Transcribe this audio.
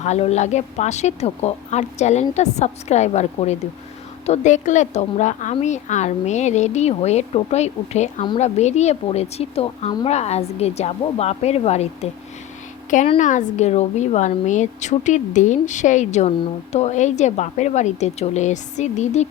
ভালো লাগে পাশে থেকো আর চ্যানেলটা সাবস্ক্রাইবার করে দিও। তো দেখলে তোমরা, আমি আর মেয়ে রেডি হয়ে টোটোয় উঠে আমরা বেরিয়ে পড়েছি। তো আমরা আজকে যাব বাপের বাড়িতে, কেননা আজকে রবিবার, মেয়ের ছুটির দিন, সেই জন্য। তো এই যে বাপের বাড়িতে চলে এসেছি। দিদি।